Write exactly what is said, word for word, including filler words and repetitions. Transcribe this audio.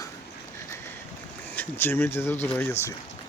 Cemil Dede durağı yazıyor.